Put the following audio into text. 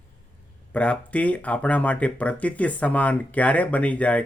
પ્રાપ્તિ આપણા માટે પ્રતીતિ સમાન ક્યારે બની જાય?